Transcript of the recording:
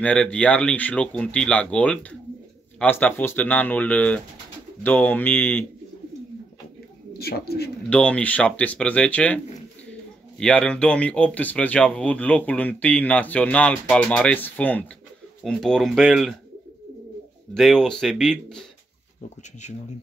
Tineret Yearling și locul 1 la Gold. Asta a fost în anul 2017. Iar în 2018 a avut locul 1 național Palmares Fond. Un porumbel deosebit. Locul 5 în Olimpiadă.